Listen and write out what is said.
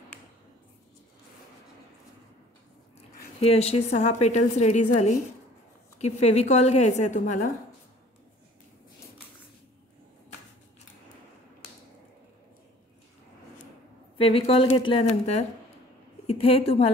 ही अशी 6 petals ready झाली की फेविकॉल घ्यायचं आहे तुम्हाला. फेविकॉल घेतल्यानंतर इथे तुम्हाला.